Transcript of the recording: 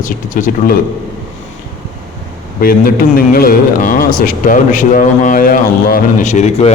സൃഷ്ടിച്ചു വെച്ചിട്ടുള്ളത്. അപ്പോൾ എന്നിട്ടും നിങ്ങൾ ആ സൃഷ്ടാവും രക്ഷിതാവുമായ അള്ളാഹുവിനെ നിഷേധിക്കുക.